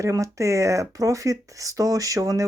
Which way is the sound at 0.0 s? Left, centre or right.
Right.